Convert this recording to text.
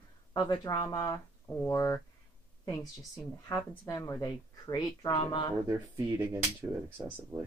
of a drama, or things just seem to happen to them, or they create drama. Yeah, or they're feeding into it excessively.